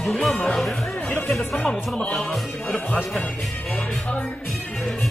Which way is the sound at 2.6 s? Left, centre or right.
Left.